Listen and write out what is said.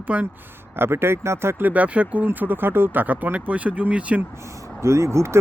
পারেন। অ্যাপেটাইট না থাকলে ব্যবসা করুন ছোটোখাটো, টাকা তো অনেক পয়সা জমিয়েছেন। যদি ঘুরতে।